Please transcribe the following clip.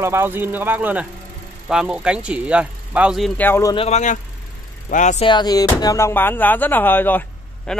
Là bao zin cho các bác luôn này. Toàn bộ cánh chỉ rồi, bao zin keo luôn đấy các bác nhé. Và xe thì bên em đang bán giá rất là hời rồi. Nên